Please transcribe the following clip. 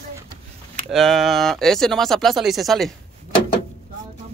Ese nomás aplástale y se sale.